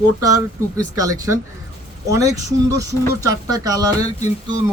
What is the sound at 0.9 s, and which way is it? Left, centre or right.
Speech, centre.